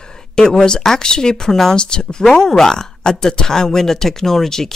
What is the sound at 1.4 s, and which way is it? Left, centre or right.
Speech, centre.